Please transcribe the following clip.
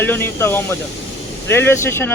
ಅಲ್ಲೂ ನೀವು ತೊಗೊಬೋದು. Railway station.